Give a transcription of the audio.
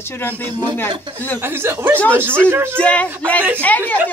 Children play mommy and look. Don't you dare let any of your